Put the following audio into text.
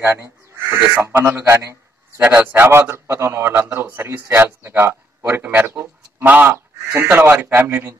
కానీ కొద్దిగా సంపన్నులు కానీ సేవా దృక్పథం ఉన్న వాళ్ళందరూ సర్వీస్ చేయాల్సిందిగా కోరిక మేరకు మా చింతలవారి ఫ్యామిలీ నుంచి.